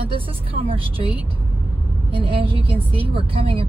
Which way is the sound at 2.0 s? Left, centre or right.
Centre.